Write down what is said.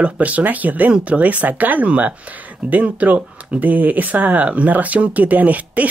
Los personajes dentro de esa calma, dentro de esa narración que te anestesia.